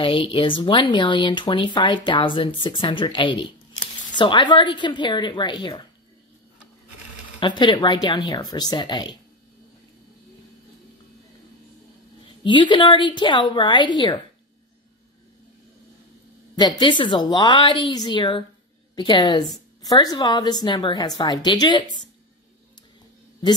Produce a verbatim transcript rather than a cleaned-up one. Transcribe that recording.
A is one million twenty-five thousand six hundred eighty. So I've already compared it right here. I've put it right down here for set A. You can already tell right here that this is a lot easier because, first of all, this number has five digits. This